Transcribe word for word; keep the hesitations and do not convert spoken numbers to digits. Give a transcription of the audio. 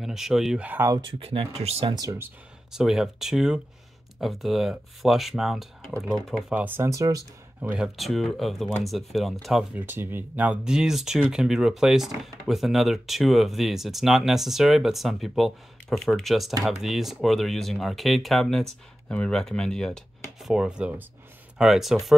I'm gonna show you how to connect your sensors. So we have two of the flush mount or low profile sensors, and we have two of the ones that fit on the top of your T V. Now these two can be replaced with another two of these. It's not necessary, but some people prefer just to have these, or they're using arcade cabinets, and we recommend you get four of those. All right, so first